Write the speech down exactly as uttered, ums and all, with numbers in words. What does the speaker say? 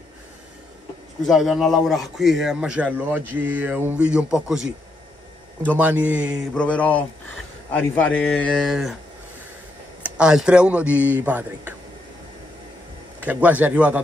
Scusate, devo andare a lavorare qui è macello. Oggi è un video un po' così. Domani proverò a rifare ah, il tre a uno di Patrick, che è quasi arrivato a